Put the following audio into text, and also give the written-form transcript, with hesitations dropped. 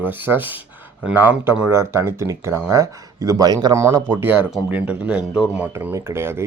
Versus நாம் தமிழர் தனித்து நிற்கிறாங்க. இது பயங்கரமான போட்டியாக இருக்கும் அப்படின்றதுல எந்த ஒரு மாற்றமே கிடையாது.